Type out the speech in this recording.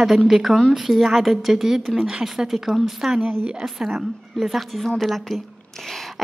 مرحبا بكم في عدد جديد من حصتكم صانعي السلام، Les artisans de la paix.